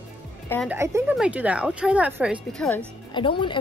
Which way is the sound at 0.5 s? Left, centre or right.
Centre.